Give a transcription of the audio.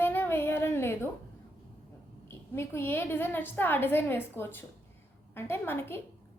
వేయాలని లేదు, మీకు ఏ డిజైన్ నచ్చితే ఆ డిజైన్ వేసుకోవచ్చు. అంటే మనకి.